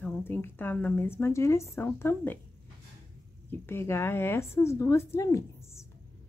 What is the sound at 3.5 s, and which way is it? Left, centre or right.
Speech, centre.